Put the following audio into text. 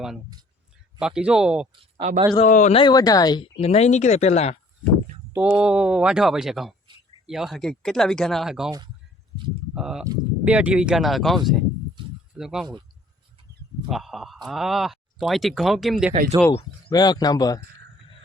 લેવાનું. બાકી જો આ બાજરો નહીં વઢાય ને નહીં નીકળે પહેલાં તો વાઢવા પડશે ઘઉં. એ હવે કે કેટલા વીઘાના ઘઉં? 2-2.5 વીઘાના ઘઉં છે. તો ઘઉં, હા હા હા. તો અહીંથી ઘઉં કેમ દેખાય જોઉં, એક નંબર.